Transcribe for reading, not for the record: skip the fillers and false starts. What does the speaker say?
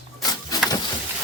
(no speech)